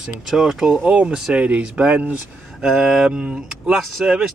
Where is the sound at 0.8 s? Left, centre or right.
Right.